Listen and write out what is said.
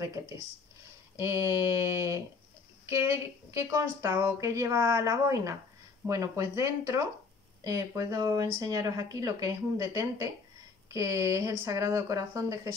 Requetés. ¿Qué consta o qué lleva la boina? Bueno, pues dentro puedo enseñaros aquí lo que es un detente, que es el Sagrado Corazón de Jesús.